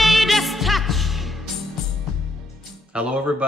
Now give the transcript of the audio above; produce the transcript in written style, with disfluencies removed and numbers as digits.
Midas touch. Hello everybody.